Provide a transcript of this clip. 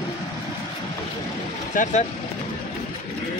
Sir sir.